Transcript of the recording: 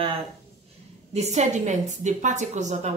The sediment, the particles that are